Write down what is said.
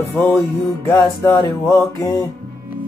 Before you got started walking.